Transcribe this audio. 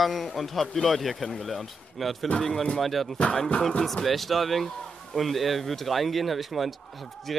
Und habe die Leute hier kennengelernt. Und dann hat Philipp irgendwann gemeint, er hat einen Verein gefunden, Splash Diving, und er würde reingehen, habe ich gemeint, habe direkt